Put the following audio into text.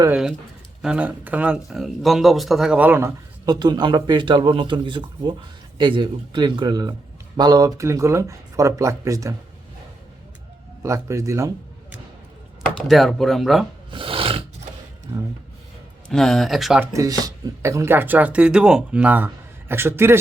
নিলেন, কেননা গন্ধ অবস্থা থাকা ভালো না। নতুন আমরা পেস্ট ডালবো, নতুন কিছু করব। এই যে ক্লিন করে নিলাম, ভালোভাবে ক্লিন করলাম, পরে প্লাক পেস্ট দেন, প্লাক পেস্ট দিলাম। দেওয়ার পরে আমরা 138, এখন কি 838 দিব না, 183।